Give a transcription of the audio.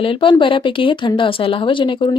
पण बऱ्यापैकी हे थंड असायला हवं, जेणेकरून.